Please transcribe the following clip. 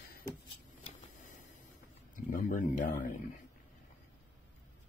Number 9.